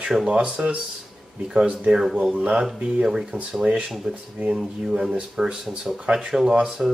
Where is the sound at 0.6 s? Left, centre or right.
Right.